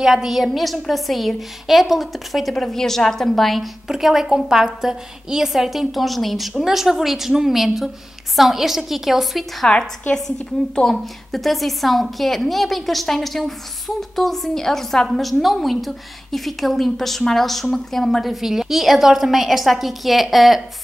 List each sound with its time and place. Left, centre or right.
0.0 s a woman's voice: centre
9.7 s a woman's voice: centre